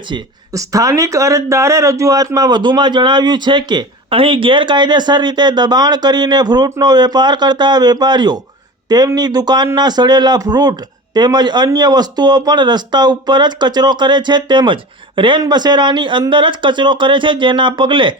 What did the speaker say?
છે. સ્થાનિક અરજદારે રજૂઆતમાં વધુમાં જણાવ્યું છે કે અહીં ગેરકાયદેસર રીતે દબાણ કરીને ફ્રૂટનો વેપાર કરતા વેપારીઓ તેમની દુકાનના સડેલા ફ્રૂટ તેમજ અન્ય વસ્તુઓ પણ રસ્તા ઉપર જ કચરો કરે છે, તેમજ રેન બસેરાની અંદર જ કચરો કરે છે, જેના પગલે.